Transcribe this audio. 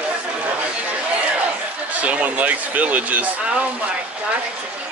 Someone likes villages. Oh my gosh.